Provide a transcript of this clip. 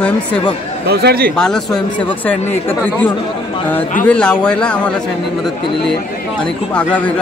स्वयंसेवक, बाल स्वयंसेवक सगळ्यांनी एकत्रित येऊन दिवे लावायला आम्हाला सगळ्यांनी मदत केलेली आहे आणि खूप आगळा वेगळा.